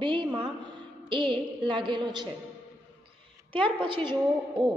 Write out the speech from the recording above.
બેમાં એ લાગેલો છે. ત્યાર પછી જુઓ ઓ.